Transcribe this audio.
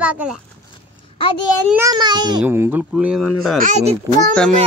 பார்க்கல. அது என்ன மாதிரி? நீங்க உங்களுக்குள்ளேயே தானடா இருக்கு, உங்க கூட்டமே.